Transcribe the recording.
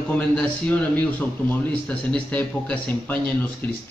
Recomendación, amigos automovilistas, en esta época se empañan los cristales.